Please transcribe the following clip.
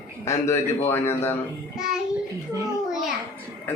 എന്ത് പറ്റി പോവാൻ? എന്താണ്?